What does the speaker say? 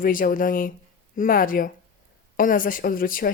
Powiedział do niej: Mario. Ona zaś odwróciła.